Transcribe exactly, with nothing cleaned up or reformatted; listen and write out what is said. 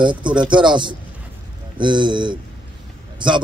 Które teraz yy,